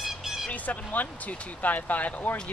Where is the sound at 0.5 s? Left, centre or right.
Left.